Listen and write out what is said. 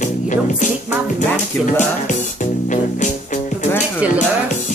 You don't speak my vernacular. Vernacular.